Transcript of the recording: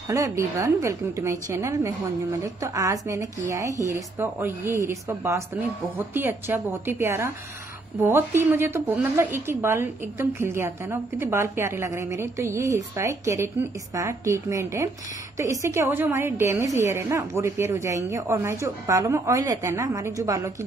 Hello everyone, welcome to my channel. मैं हूं अंजू मलिक। तो आज मैंने किया है हेयर स्पा और ये हेयर स्पा वास्तव में बहुत ही अच्छा, बहुत ही प्यारा, बहुत ही मुझे तो मतलब एक एक बाल एकदम खिल गया था ना, कितने बाल प्यारे लग रहे हैं मेरे। तो ये हेयर स्पा है, keratin spa treatment है। तो इससे क्या हो, जो हमारे डैमेज हेयर है ना वो रिपेयर हो जाएंगे और हमारे जो बालों में ऑयल रहता है ना, हमारे जो बालों की